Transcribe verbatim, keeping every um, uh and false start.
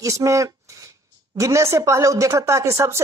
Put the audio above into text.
इसमें गिरने से पहले वो देख लेता है कि सबसे।